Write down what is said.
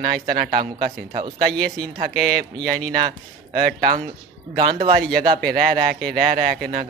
ना इस तरह टांगों का सीन था। उसका ये सीन था कि यानी ना टांग गंद वाली जगह पे रह रह के ना।